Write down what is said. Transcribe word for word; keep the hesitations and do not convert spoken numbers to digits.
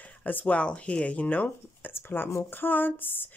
as well here, you know. Let's pull out more cards.